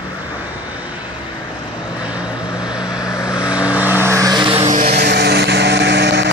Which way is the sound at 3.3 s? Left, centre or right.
Centre.